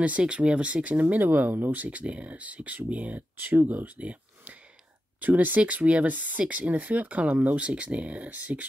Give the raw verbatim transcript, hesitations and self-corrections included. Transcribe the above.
And a six, we have a six in the middle row, no six there. Six should be here, two goes there. Two and a six, we have a six in the third column, no six there. Six.